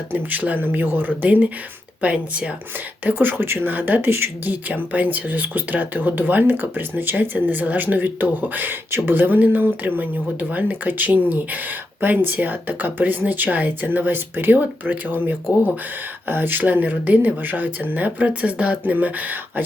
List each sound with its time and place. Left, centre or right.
0.1 s speech: right
3.0 s speech: right